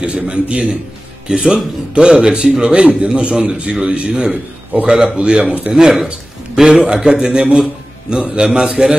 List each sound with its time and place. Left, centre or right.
0.0 s speech: right
5.7 s a man's voice: centre